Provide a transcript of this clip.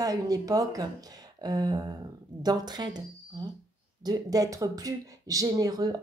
Une époque d'entraide, hein, d'être plus généreux.